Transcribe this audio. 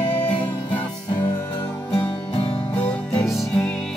Nação protegida.